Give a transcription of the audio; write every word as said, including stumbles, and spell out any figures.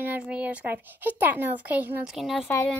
Video, subscribe, hit that notification bell to get notified when.